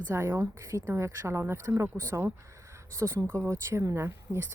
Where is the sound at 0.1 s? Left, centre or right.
Right.